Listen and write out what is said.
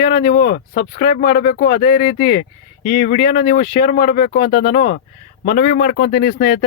ವಿಡಿಯೋನ ನೀವು ಸಬ್ಸ್ಕ್ರೈಬ್ ಮಾಡಬೇಕು. ಅದೇ ರೀತಿ ಈ ವಿಡಿಯೋನ ನೀವು ಶೇರ್ ಮಾಡಬೇಕು ಅಂತ ನಾನು ಮನವಿ ಮಾಡ್ಕೊತೀನಿ ಸ್ನೇಹಿತರೆ.